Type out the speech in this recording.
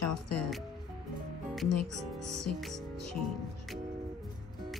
Of the next 6 chains.